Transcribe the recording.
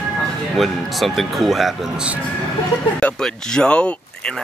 When something cool happens. Cup of Joe, and